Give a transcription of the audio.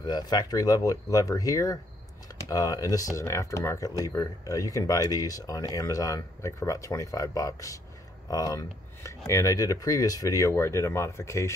The factory lever here, and this is an aftermarket lever. You can buy these on Amazon like for about 25 bucks. And I did a previous video where I did a modification.